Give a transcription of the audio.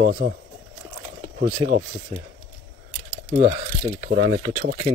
와서 볼 새가 없었어요. 으아, 저기 돌 안에 또 처박혀.